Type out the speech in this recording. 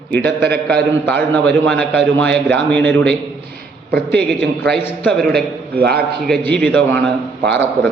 ഇടത്തരക്കാരും താഴ്ന്ന വരുമാനക്കാരുമായ ഗ്രാമീണരുടെ, പ്രത്യേകിച്ചും ക്രൈസ്തവരുടെ ഗാർഹിക ജീവിതമാണ് പാറപ്പുറത്ത്.